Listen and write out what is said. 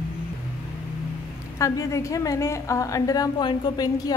अब ये देखें, मैंने under arm point को पिन किया।